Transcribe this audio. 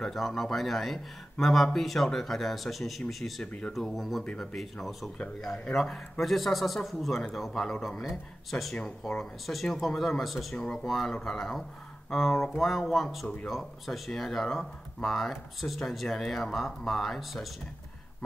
အတွက်ကြောင့်နောက်ပိုင်းကျရင် member page လျှောက်တဲ့ခါကျရင် session ရှိမရှိစစ်ပြီးတော့သူ့ဝင်ခွင့်ပေးမပေးကျွန်တော်ဆုံးဖြတ်လို့ရတယ်။အဲ့တော့ register successful ဆိုတာနဲ့ကျွန်တော်ဘာလုပ်တော့မလဲ session ကိုခေါ်တော့မယ်။ Session ကိုခေါ်မယ်ဆိုတော့ဒီမှာ session ကို require လုပ်ထားလိုက်အောင်။ Require once ဆိုပြီးတော့ session ကကြတော့ my system gen ထဲကမှာ my session။